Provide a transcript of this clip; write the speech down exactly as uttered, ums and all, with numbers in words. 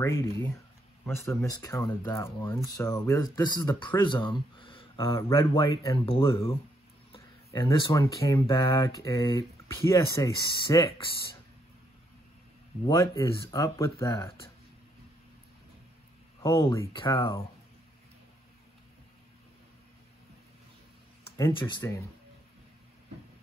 Brady. Must have miscounted that one. So we, this is the Prism, uh, red, white, and blue. And this one came back a P S A six. What is up with that? Holy cow. Interesting.